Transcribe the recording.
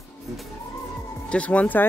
Just one side?